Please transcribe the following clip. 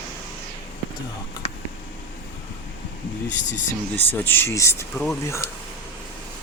Так. 276 пробіг.